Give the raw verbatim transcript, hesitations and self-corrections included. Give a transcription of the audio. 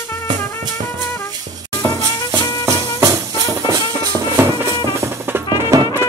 (no speech)